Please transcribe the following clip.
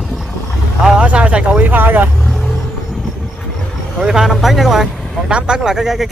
Ở sau xài cầu y pha rồi. Cầu y pha 5 tấn nha các bạn. Còn 8 tấn là cái.